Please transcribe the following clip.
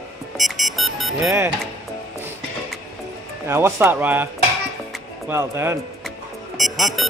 Yeah. Now, what's that, Raya? Well done. Fantastic.